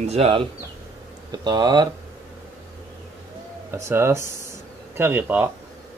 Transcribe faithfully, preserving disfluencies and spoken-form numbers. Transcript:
إنزال إطار أساس كغطاء.